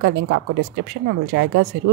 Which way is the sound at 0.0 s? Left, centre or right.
Right.